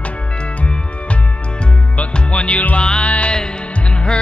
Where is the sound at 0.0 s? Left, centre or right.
Left.